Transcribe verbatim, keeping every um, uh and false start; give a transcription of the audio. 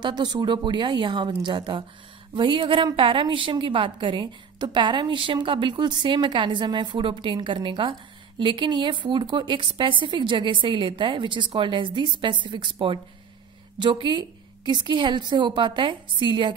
तो सूडोपोडिया यहाँ बन जाता। वही अगर हम पैरामीशियम की बात करें तो पैरामीशियम का बिल्कुल सेम मैकेनिज्म है फूड ऑब्टेन करने का, लेकिन ये फूड को एक स्पेसिफिक जगह से ही लेता है, which is called as the specific spot, जो कि किसकी हेल्प से हो पाता है, सीलिया।